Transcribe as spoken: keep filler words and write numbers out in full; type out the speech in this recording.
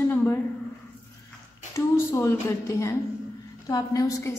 Number two solve करते हैं। तो आपने उसके।